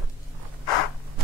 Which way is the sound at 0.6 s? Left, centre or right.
Left.